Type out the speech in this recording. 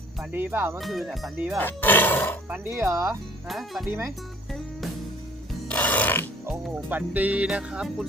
ฝันดีเปล่าเมื่อคืนอ่ะฝันดีเปล่า ฝันดีเหรอฮะฝันดีไหม โอ้โหฝันดีนะครับคุณ